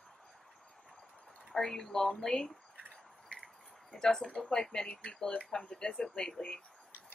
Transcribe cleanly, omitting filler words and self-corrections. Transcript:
Are you lonely? It doesn't look like many people have come to visit lately.